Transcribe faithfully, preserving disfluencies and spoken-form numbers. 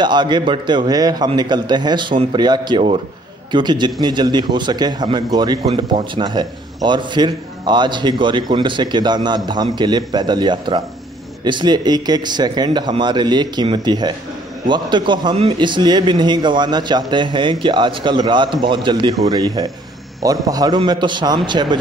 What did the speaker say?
आगे बढ़ते हुए हम निकलते हैं सोनप्रयाग की ओर, क्योंकि जितनी जल्दी हो सके हमें गौरीकुंड पहुंचना है और फिर आज ही गौरीकुंड से केदारनाथ धाम के लिए पैदल यात्रा। इसलिए एक एक सेकंड हमारे लिए कीमती है। वक्त को हम इसलिए भी नहीं गंवाना चाहते हैं कि आजकल रात बहुत जल्दी हो रही है और पहाड़ों में तो शाम छः बजे।